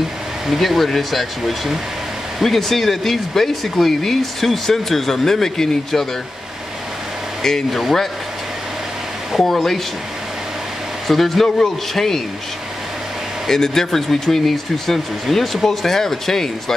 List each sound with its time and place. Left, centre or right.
0.5 s speech: centre
7.7 s speech: centre
9.5 s speech: centre
11.1 s speech: centre
13.5 s speech: centre